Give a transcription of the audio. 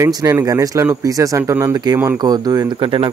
friends, నేను గణేష్లను pieces అంటున్నందుకు ఏమనుకోవద్దు, ఎందుకంటే నాకు